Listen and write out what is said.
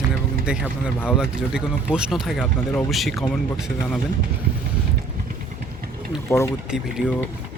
এবং দেখে আপনাদের ভালো লাগবে। যদি কোনো প্রশ্ন থাকে আপনাদের অবশ্যই কমেন্ট বক্সে জানাবেন। পরবর্তী ভিডিও।